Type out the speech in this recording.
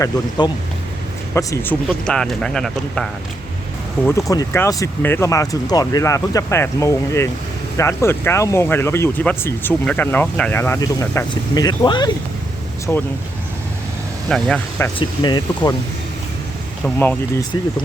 ไก่ยนต้ม วัดศรีชุมต้นตาลเห็นไหมนั่นน่ะต้นตาล โหทุกคนอีก 90 เมตรเรามาถึงก่อนเวลาเพิ่งจะ 8 โมงเอง ร้านเปิด 9 โมงค่ะเดี๋ยวเราไปอยู่ที่วัดศรีชุมแล้วกันเนาะไหนอะร้านอยู่ตรงไหน 80 เมตรว้าย ชน ไหนอะ80 เมตรทุกคน ลองมองดีๆซิอยู่ตรง